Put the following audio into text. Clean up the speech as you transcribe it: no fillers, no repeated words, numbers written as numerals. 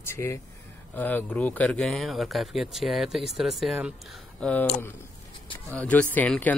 अच्छे ग्रो कर गए हैं और काफ़ी अच्छे आए। तो इस तरह से हम जो सैंड के